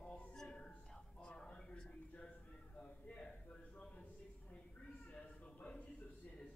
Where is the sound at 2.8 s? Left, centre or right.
Centre.